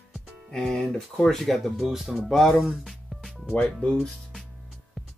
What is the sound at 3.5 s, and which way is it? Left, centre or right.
Speech, left.